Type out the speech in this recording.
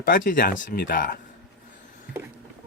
빠지지 않습니다.